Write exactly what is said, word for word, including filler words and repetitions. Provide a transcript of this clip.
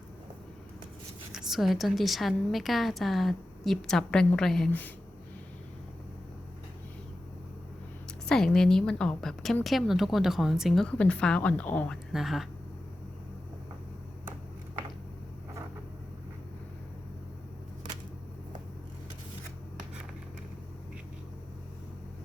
สวยจนดิฉันไม่กล้าจะหยิบจับแรงๆ แสงในนี้มันออกแบบเข้มๆนะทุกคนแต่ของจริงๆก็คือเป็นฟ้าอ่อนๆนะคะ